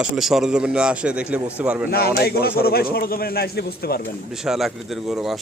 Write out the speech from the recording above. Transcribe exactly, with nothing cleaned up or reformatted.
আসলে সরজমিনে না আসে দেখলে বুঝতে পারবেন না, অনেক বড় সড়ো গরু, সরজমিনে না আসলে বুঝতে পারবেন। বিশাল আকৃতির গরু।